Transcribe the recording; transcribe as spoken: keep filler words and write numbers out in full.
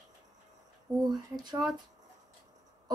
Oh, Headshot.